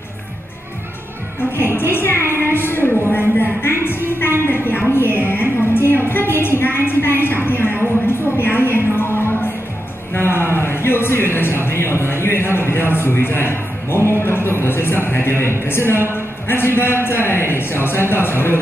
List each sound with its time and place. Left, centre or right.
1.6 s a man's voice: left
4.5 s music: left
6.0 s a sound: left
14.2 s a man's voice: left